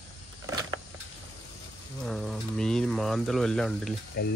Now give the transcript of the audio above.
മീൻ മാന്തളും എല്ലാം ഉണ്ടല്ലേ?